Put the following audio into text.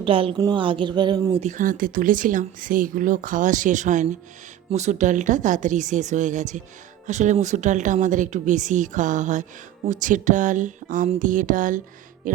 ডালগুলো আগের বারে মুদিখানাতে তুলেছিলাম, সেইগুলো খাওয়া শেষ হয়নি। মুসুর ডালটা তাড়াতাড়ি শেষ হয়ে গেছে। আসলে মুসুর ডালটা আমাদের একটু বেশিই খাওয়া হয়। উচ্ছের ডাল, আম দিয়ে ডাল।